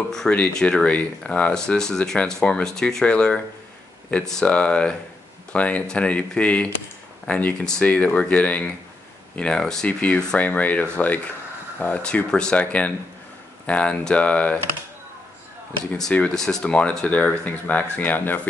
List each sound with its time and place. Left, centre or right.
0.3 s speech: centre
7.6 s speech: centre
9.8 s speech: centre
16.1 s speech: centre